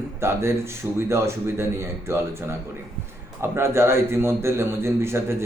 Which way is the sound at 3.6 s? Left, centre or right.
Right.